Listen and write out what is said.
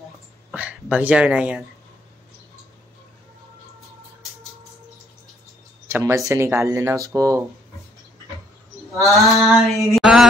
भग जाओ ना यार, चम्मच से निकाल लेना उसको।